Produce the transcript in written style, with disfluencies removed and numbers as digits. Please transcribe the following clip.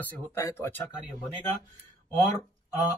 से होता है तो अच्छा कार्य बनेगा। और